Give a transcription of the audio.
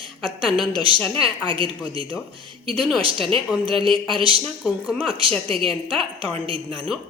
10-11 ವರ್ಷನೇ ಆಗಿರ್ಬೋದು ಇದು. ಇದೂ ಅಷ್ಟೇ, ಒಂದರಲ್ಲಿ ಅರಿಶಿನ, ಕುಂಕುಮ, ಅಕ್ಷತೆಗೆ ಅಂತ ತೊಗೊಂಡಿದ್ದು ನಾನು.